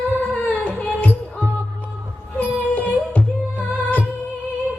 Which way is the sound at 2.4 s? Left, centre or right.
Left.